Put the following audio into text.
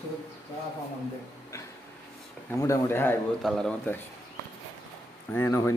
হ্যাঁ, মোটামুটি হাইবো আল্লাহর রহমতে। হ্যাঁ, এনে হই।